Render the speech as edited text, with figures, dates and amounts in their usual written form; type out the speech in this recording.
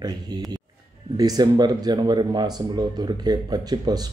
ఉంటాయి. డిసెంబర్, జనవరి మాసంలో దొరికే పచ్చి పసుపు.